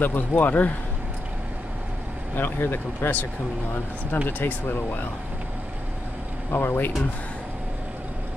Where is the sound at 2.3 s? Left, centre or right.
Left.